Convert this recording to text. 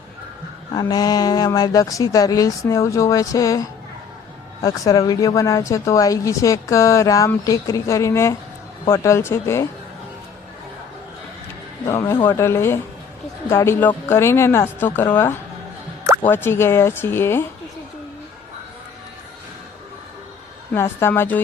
અને અમારી દક્ષિતા રીલ્સને એવું જોવે છે, અક્ષરા વિડીયો બનાવે છે. તો આવી ગઈ છે એક રામ ટેકરી કરીને હોટલ છે તે. તો અમે હોટલે ગાડી લોક કરીને નાસ્તો કરવા પહોંચી ગયા છીએ. નાસ્તામાં જોઈએ.